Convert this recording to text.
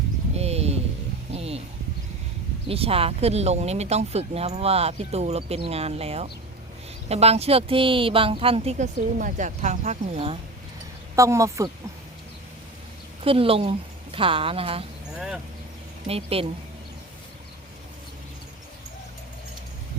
เอ้ นี่ วิชาขึ้นลงนี่ไม่ต้องฝึกนะคะเพราะว่าพี่ตูเราเป็นงานแล้ว แต่บางเชือกที่บางท่านที่ก็ซื้อมาจากทางภาคเหนือ ต้องมาฝึก ขึ้นลงขานะคะ ไม่เป็น